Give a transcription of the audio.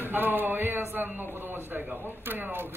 永安さんの子供時代が本当に。